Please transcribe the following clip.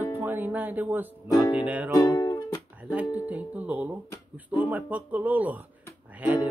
29, there was nothing at all. I like to thank the Lolo who stole my pakalolo. I had it.